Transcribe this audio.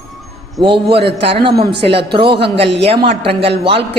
ஒவ்வொரு தருணமும் சில துரோகங்கள், ஏமாற்றங்கள் வாழ்க்கை.